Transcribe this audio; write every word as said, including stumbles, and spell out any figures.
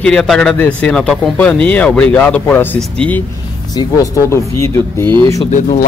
Queria estar agradecendo a tua companhia, obrigado por assistir. Se gostou do vídeo, deixa o dedo no